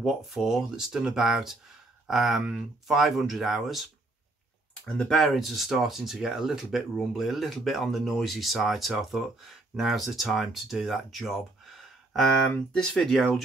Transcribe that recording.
Wattfur that's done about 500 hours, and the bearings are starting to get a little bit rumbly, a little bit on the noisy side, so I thought now's the time to do that job. This video will